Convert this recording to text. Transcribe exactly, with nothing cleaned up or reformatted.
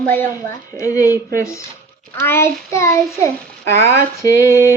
লম্বা লম্বা। এই যে এই ফ্রেশ। আর একটা আছে। আছে।